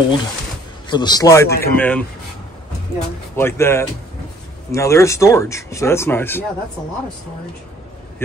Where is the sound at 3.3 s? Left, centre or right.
Centre.